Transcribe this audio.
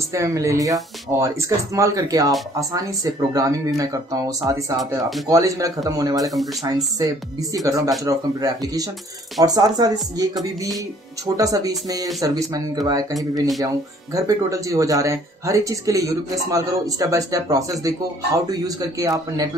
सस्ते में ले लिया और इसका इस्तेमाल करके आप आसानी से प्रोग्रामिंग भी मैं करता हूँ, साथ ही साथ अपने कॉलेज मेरा खत्म होने वाला कंप्यूटर साइंस से बीसी कर रहा हूँ, bachelor of computer application. और साथ ही साथ ये कभी भी छोटा सा भी इसमें सर्विस मैंने करवाया, कहीं भी नहीं गया हूँ, घर पे टोटल चीज़ हो जा रहे हैं। हर एक चीज़ के लिए यूट्यूब का इस्तेमाल करो, step by step process देखो, how to use करके आप नेट।